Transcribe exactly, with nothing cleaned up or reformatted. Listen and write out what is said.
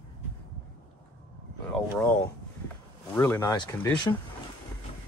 But overall, really nice condition.